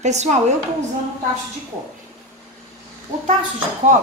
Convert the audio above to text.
Pessoal, eu tô usando o tacho de cobre. O tacho de cobre,